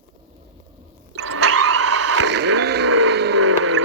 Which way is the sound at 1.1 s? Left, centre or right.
Right.